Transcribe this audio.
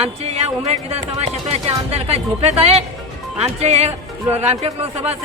आमचे या उमरेड विधानसभा क्षेत्राचे आमदार काय झोपेत आहे? आमचे हे रामटेक लोकसभा.